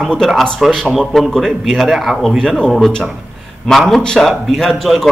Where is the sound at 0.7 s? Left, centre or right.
Centre.